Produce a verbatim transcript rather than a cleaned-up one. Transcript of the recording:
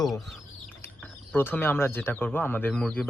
তো প্রথমে আমরা যেটা করব, আমাদের মুরগির।